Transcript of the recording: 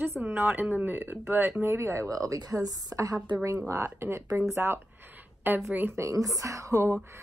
Just not in the mood, but maybe I will because I have the ring light and it brings out everything. So.